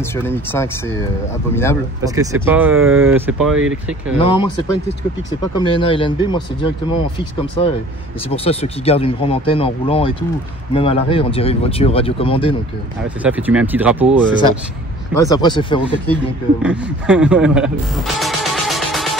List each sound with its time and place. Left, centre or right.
0.1 s speech: centre
2.0 s speech: centre
4.2 s speech: centre
5.6 s speech: centre
13.2 s speech: centre
15.1 s speech: centre
16.6 s speech: centre